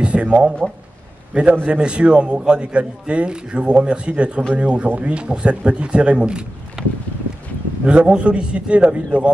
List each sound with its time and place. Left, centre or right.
0.0 s a man's voice: right
7.8 s a man's voice: right